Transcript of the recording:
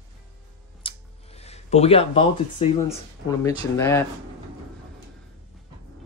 But we got vaulted ceilings. I want to mention that.